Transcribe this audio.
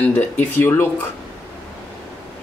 And if you look